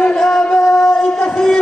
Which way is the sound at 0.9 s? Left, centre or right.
Centre.